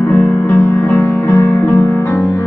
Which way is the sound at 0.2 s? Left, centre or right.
Left.